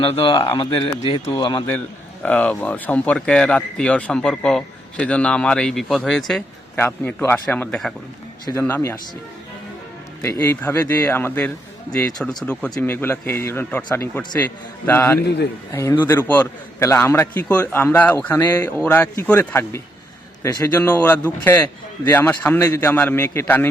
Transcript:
তো আমাদের যেহেতু আমাদের সম্পর্কের আত্মীয় সম্পর্ক, সেজন্য আমার এই বিপদ হয়েছে, তা আপনি একটু আসে আমার দেখা করুন, সেজন্য আমি আসছি। তো এইভাবে যে আমাদের যে ছোট ছোট কচি মেয়েগুলোকে এই টর্চারিং করছে তার হিন্দুদের উপর, তাহলে আমরা ওখানে ওরা কি করে থাকবে? তো সেই জন্য ওরা দুঃখে যে আমার সামনে যদি আমার মেয়েকে টানি।